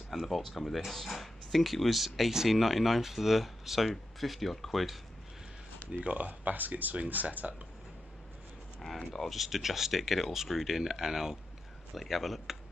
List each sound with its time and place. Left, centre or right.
0.3 s speech: centre
5.9 s speech: right
9.1 s speech: centre
11.9 s speech: centre